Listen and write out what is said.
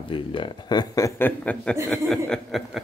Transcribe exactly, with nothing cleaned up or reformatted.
Maravilha.